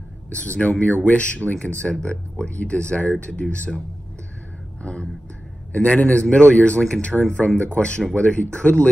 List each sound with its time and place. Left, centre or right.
0.3 s speech: left
5.7 s a man's voice: left